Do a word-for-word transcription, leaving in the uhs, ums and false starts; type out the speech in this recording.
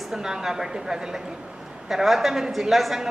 ఇస్తున్నాం కాబట్టి ప్రజలకి. తర్వాత మీరు జిల్లా సంఘం.